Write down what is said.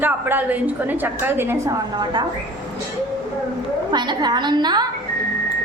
అప్పడాలు వేయించుకొని చక్కగా తినేసాం అన్నమాట. పైన ఫ్యాన్ ఉన్నా.